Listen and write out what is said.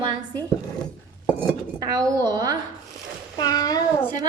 มาสิ เตาเหรอ เตา ใช่ไหม